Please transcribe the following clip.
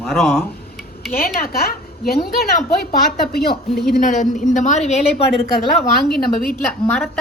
மரம். ஏன்னாக்கா எங்க நான் போய் பார்த்தப்பையும் இதனோட இந்த மாதிரி வேலைப்பாடு இருக்கிறதெல்லாம் வாங்கி நம்ம வீட்டில் மரத்தை.